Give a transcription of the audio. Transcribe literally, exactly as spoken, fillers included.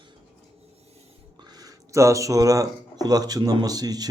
Daha sonra kulak çınlaması için.